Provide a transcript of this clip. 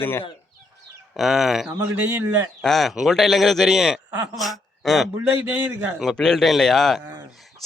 ஆ. நம்மகிட்டயும் இல்லை. ஆ, உங்கள்கிட்ட இல்லைங்கிறது தெரியும். ஆமா, என் பிள்ளைகிட்டையும் இருக்காது. உங்கள் பிள்ளைகள்ட்ட இல்லையா? ஆ.